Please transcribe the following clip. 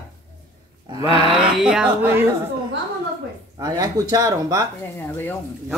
Vaya, pues. Vámonos, pues. Ah, ya escucharon, va. En avión.